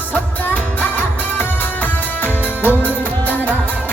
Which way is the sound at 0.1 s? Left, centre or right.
Left.